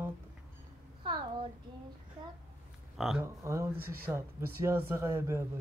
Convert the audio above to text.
لا أنا ودي الشاط بس يا صغير يا بيضة.